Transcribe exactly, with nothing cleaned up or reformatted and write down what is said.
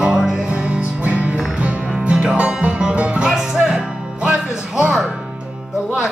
Hard is when you're dumb. I said, life is hard, but life.